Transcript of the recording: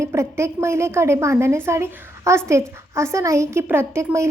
प्रत्येक महिलेकडे बांधणी साडी असतेच असं नाही की प्रत्येक महिला.